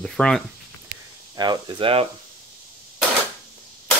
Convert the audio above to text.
The front, out is out.